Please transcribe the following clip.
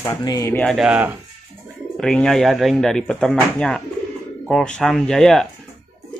Nih, ini ada ringnya ya, ring dari peternaknya Kosan Jaya.